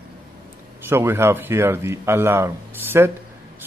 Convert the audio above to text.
So we have here the alarm set.